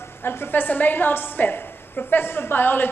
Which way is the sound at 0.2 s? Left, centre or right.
Left.